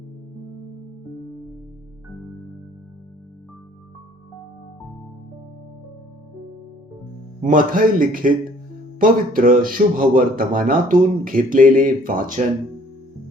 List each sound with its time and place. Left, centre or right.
7.4 s speech: right